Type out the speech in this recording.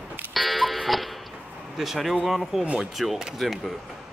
はい、で車両側の方も一応全部。